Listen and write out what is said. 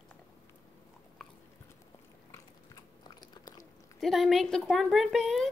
Did I make the cornbread bad?